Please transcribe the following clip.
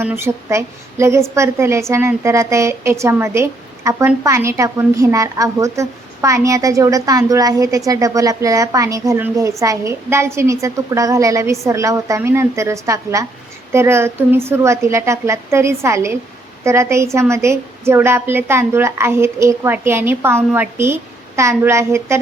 म्हणू शकताय. लगेच परतल्याच्या नंतर आता याच्यामध्ये आपण पाणी टाकून घेणार आहोत. पाणी आता जेवढं तांदूळ आहे त्याच्या डबल आपल्याला पाणी घालून घ्यायचं आहे. दालचिनीचा तुकडा घालायला विसरला होता मी, नंतरच टाकला, तर तुम्ही सुरुवातीला टाकलात तरी चालेल. तर आता याच्यामध्ये जेवढं आपले तांदूळ आहेत, एक वाटी आणि पाऊण वाटी तांदूळ आहेत, तर.